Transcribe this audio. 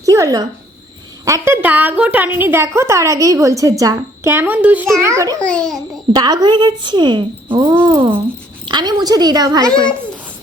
কি হলো? একটা দাগও টানেনি দেখো, তার আগেই বলছে যা। কেমন দুষ্টুমি করে। দাগ হয়ে গেছে। ও, আমি মুছে দিই, দাও ভালো করে।